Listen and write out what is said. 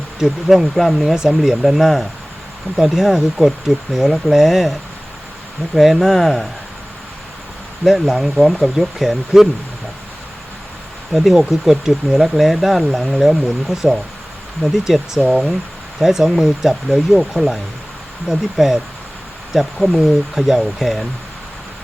จุดร่องกล้ามเนื้อสามเหลี่ยมด้านหน้า ขั้นตอนที่ 5 คือกดจุดเหนือรักแร้ รักแร้หน้า และหลังพร้อมกับยกแขนขึ้นนะครับ ตอนที่ 6 คือกดจุดเหนือรักแร้ด้านหลังแล้วหมุนข้อศอกขั้นตอนที่ 7 2 ใช้สองมือจับแล้วโยกข้อไหล่ขั้นตอนที่ 8 จับข้อมือเขย่าแขน